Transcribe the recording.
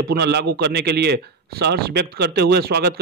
पुनः लागू करने के लिए सहर्ष व्यक्त करते हुए स्वागत।